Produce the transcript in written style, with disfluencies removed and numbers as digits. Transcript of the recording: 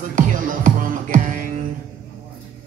A killer from a gang.